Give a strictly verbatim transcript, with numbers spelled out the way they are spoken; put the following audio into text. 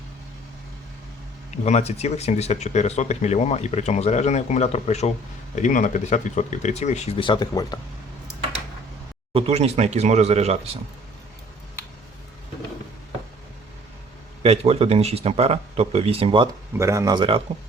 дванадцять цілих сімдесят чотири сотих міліома, і при цьому заряджений акумулятор пройшов рівно на п'ятдесят відсотків, три цілих шість десятих вольта. Потужність, на якій зможе заряджатися. п'ять вольт, один і шість ампера, тобто вісім ватт бере на зарядку.